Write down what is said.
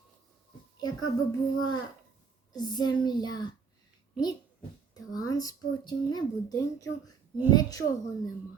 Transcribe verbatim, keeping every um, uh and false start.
Яка би була земля, ні транспортів, ні будинків, нічого нема.